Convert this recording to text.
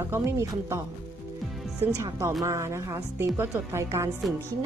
ก็ไม่มีคำตอบ ซึ่งฉากต่อมานะคะสตีฟก็จดรายการสิ่งที่